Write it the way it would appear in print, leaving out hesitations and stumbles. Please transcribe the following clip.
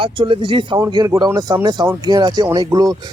আর চলে এসেছি সাউন্ড কিংয়ের গোডাউনের সামনে। সাউন্ড কিংয়ের আছে অনেকগুলো।